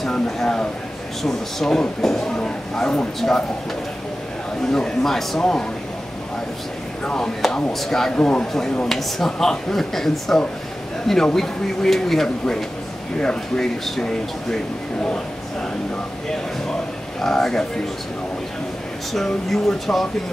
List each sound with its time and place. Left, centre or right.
0.0 s a sound: centre
1.2 s speech: centre
4.7 s speech: centre
7.4 s speech: centre
8.3 s speech: centre
8.8 s speech: centre
17.2 s speech: centre
19.1 s speech: centre